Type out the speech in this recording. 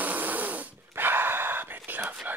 Ah,